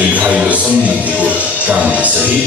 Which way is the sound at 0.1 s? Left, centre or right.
Right.